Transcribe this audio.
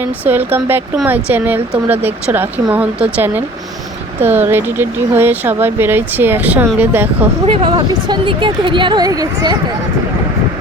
Friends, welcome back to my channel. তোমরা দেখছো রাখি মহন্ত চ্যানেল। তো রেডি টেডি হয়ে সবাই বেরোইছি একসঙ্গে, দেখো। ওরে বাবা, পিছন দিকে কেরিয়ার হয়ে গেছে।